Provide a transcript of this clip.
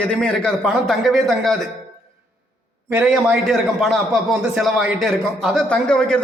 எதுவுமே இருக்காது. பணம் தங்கவே தங்காது, விரயமாயிட்டே இருக்கும். பணம் அப்பப்போ வந்து செலவாகிட்டே இருக்கும். அதை தங்க வைக்கிறது.